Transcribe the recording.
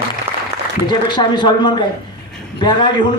त्याच्यापेक्षा आम्ही स्वाभिमान काय? बॅगा घेऊन.